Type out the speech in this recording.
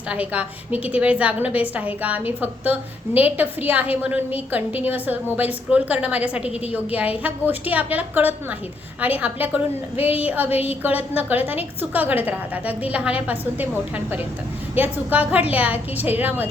आहे का, मी किती वेळ जागणं बेस्ट आहे का, मी फक्त नेट फ्री आहे म्हणून मी continuous mobile scroll करणं माझ्यासाठी किती योग्य आहे, ह्या गोष्टी आपल्याला कळत नाहीत आणि आपल्याकडून वेळी अवेळी कळत न कळत अनेक चुका घडत राहतात, अगदी लहानापासून ते मोठ्यांपर्यंत. या चुका घडल्या की शरीरामध्ये.